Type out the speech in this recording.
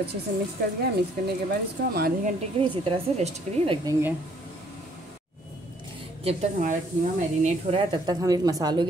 अच्छे से मिक्स कर दिया। मिक्स करने के बाद इसको हम आधे घंटे के लिए इसी तरह से रेस्ट के लिए रख देंगे। जब तक हमारा कीमा मैरिनेट हो रहा है तब तक हम एक मसालों की।